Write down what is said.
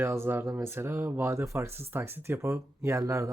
Cihazlarda mesela vade farksız taksit yapan yerler de.